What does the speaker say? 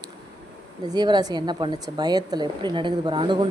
இந்த ஜீவராசி என்ன பண்ணுச்சு? பயத்தில் எப்படி நடுங்குது பாரு. அணுகுண்டு.